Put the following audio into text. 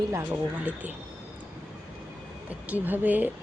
লাগাবো বাড়িতে। তা কীভাবে?